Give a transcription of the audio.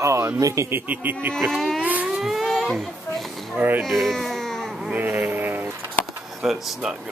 On me. All right, dude. That's not gonna.